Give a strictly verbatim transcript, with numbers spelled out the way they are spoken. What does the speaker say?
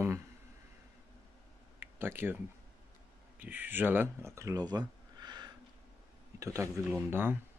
Takie jakieś żele akrylowe i to tak wygląda.